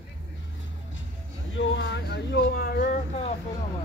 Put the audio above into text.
You want work off, you know, man.